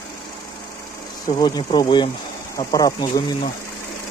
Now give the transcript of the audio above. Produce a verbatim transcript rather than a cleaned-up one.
Сьогодні пробуємо апаратну заміну.